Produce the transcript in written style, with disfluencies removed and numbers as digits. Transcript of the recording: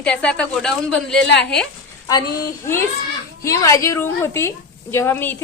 त्याचं आता गोडाऊन बनलेलं आहे. आणि ही माझी रूम होती जेव्हा मी इथे.